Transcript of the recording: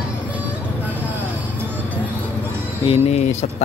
Ini.